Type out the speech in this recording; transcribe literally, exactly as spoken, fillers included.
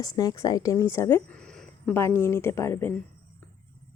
Snacks item হিসাবে বানিয়ে নিতে পারবেন।